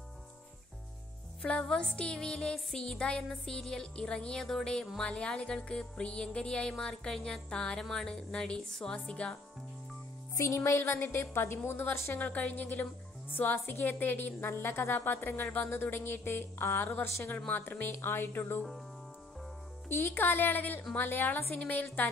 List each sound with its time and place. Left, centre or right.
1.4 s music: centre
10.4 s speech: left
11.0 s speech: left
12.2 s a woman's voice: left
14.5 s speech: left
19.9 s speech: left